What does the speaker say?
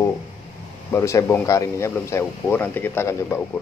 Baru saya bongkar ininya, belum saya ukur. Nanti kita akan coba ukur.